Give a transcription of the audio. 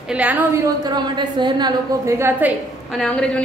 એટલે આનો વિરોધ કરવા માટે શહેરના લોકો ભેગા થઈ અને અંગ્રેજોની